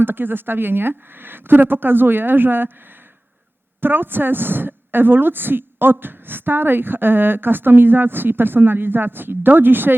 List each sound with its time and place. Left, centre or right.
0.0 s a woman's voice: right